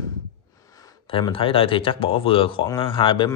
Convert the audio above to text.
Thì mình thấy đây thì chắc bỏ vừa khoảng 2 bếm.